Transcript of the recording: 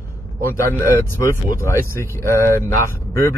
Und dann 12:30 Uhr nach Böblingen.